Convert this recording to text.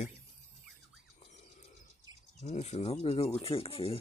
There's some lovely little chicks here.